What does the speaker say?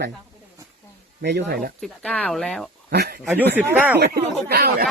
แม่อายุเท่าไหร่แล้ว 19แล้ว อายุ19 19แล้ว